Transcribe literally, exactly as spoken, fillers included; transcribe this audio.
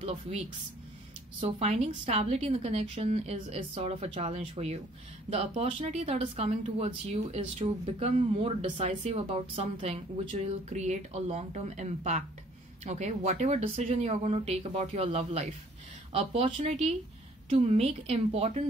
Of weeks. So finding stability in the connection is, is sort of a challenge for you. The opportunity that is coming towards you is to become more decisive about something which will create a long-term impact. Okay, whatever decision you're going to take about your love life. Opportunity to make important